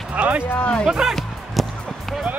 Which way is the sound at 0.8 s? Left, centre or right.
Centre.